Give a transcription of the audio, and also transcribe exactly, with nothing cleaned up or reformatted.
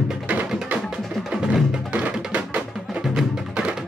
(no speech)